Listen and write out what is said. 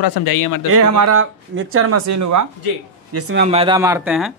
थोड़ा समझाइए हमारे ये हमारा मिक्सचर मशीन हुआ जी, जिसमें हम मैदा मारते हैं।